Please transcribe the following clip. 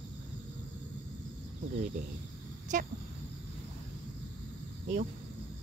グレちゃん。いいよ。